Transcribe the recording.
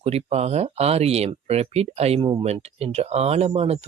குறிப்பாக REM, rapid eye movement என்ற ஆழமான.